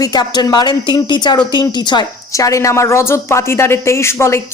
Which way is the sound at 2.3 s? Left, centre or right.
Left.